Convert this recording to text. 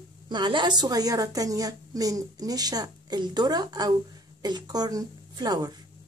معلقة صغيرة تانية من نشا الذرة أو ال corn flour.